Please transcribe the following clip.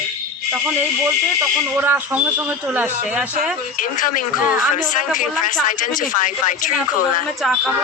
তখন এই বলতে তখন ওরা সঙ্গে সঙ্গে চলে আসে। Incoming call from Sanku Press identified by Truecaller. চা খাবো।